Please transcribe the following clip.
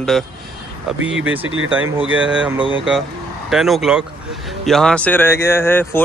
अभी basically time हो गया है हम लोगों का 10 o'clock। यहाँ से रह गया है 4।